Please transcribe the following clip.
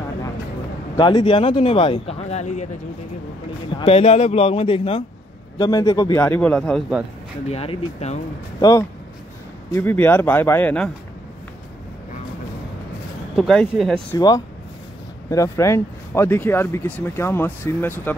गाली दिया ना तूने भाई। कहाँ गाली दिया था झूठे के भोपड़ी के? पहले वाले ब्लॉग में देखना, जब मैंने तेरे को बिहारी बोला था उस बार। मैं बिहारी दिखता हूँ। तो यूपी बिहार बाय बाय है ना। तो गाइस ये है शिवा मेरा फ्रेंड। और देखिए यार बीकेसी में क्या मस्त सीन, मैं सोचा।